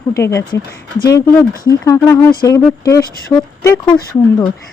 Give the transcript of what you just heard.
ফুটে গেছে। যেগুলো ঘি কাঁকড়া হয় সেগুলোর টেস্ট সত্যি খুব সুন্দর।